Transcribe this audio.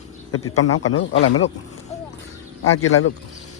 ไปปิดปั๊มน้ำก่อนนะลูกอร่อยไหมลูก กินอะไรลูก